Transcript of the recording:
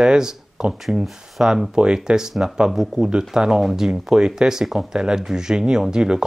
Quand une femme poétesse n'a pas beaucoup de talent, on dit une poétesse, et quand elle a du génie, on dit le